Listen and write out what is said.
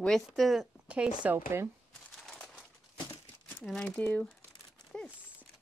with the case open, and I do this.